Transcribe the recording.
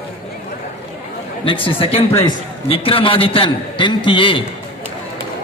Next second prize Vikramadithan 10th A.